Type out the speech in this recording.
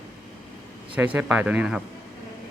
ใช้ปลายตัวนี้นะครับ